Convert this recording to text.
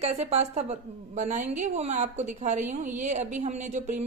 कैसे पास्ता बनाएंगे वो मैं आपको दिखा रही हूँ। ये अभी हमने जो प्री